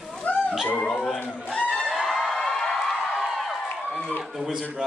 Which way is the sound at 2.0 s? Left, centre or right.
Centre.